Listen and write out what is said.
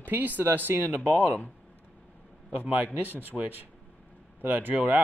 The piece that I seen in the bottom of my ignition switch that I drilled out.